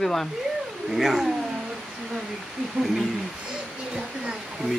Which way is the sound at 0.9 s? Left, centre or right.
Centre.